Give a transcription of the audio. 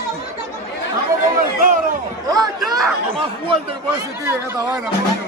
Estamos con el toro. Lo más fuerte que puede existir en esta vaina, coño.